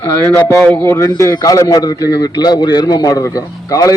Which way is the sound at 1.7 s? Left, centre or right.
Left.